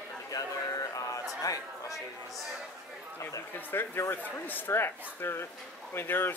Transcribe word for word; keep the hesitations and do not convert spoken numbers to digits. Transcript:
Together uh, tonight while she's Yeah, because there, there were three straps. There, I mean, there's.